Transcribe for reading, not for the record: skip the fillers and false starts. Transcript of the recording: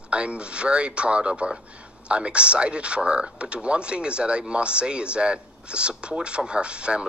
I'm very proud of her. I'm excited for her. But the one thing is that I must say is that the support from her family.